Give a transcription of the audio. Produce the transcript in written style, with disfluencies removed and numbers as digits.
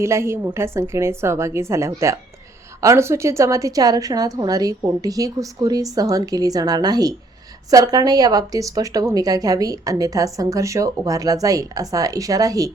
महिलाही मोठ्या संख्येने सहभागी झाल्या होत्या. अनुसूचित जमातीच्या आरक्षणात होणारी कोणतीही घुसखोरी सहन केली जाणार नाही. सरकारने याबाबतीत स्पष्ट भूमिका घ्यावी, अन्यथा संघर्ष उभारला जाईल, असा इशाराही.